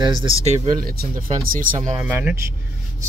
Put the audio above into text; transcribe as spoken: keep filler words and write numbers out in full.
There's this table, it's in the front seat, somehow I managed.